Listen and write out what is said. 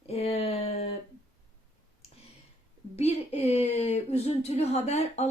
Bir üzüntülü haber.